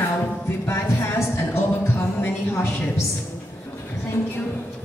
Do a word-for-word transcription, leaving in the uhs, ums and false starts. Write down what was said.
Now we bypassed and overcome many hardships. Thank you.